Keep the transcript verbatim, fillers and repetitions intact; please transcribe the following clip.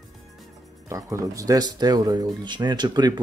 Tako da, za deset eura je odlično. Inače, prvi put.